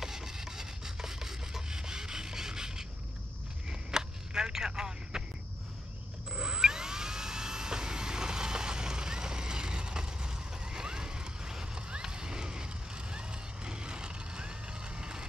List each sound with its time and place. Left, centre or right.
0.0 s rub: centre
3.9 s telephone: right
6.3 s a sound: right
12.0 s vehicle: right